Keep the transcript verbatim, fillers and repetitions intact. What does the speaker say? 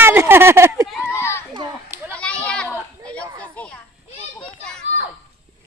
Wala yan.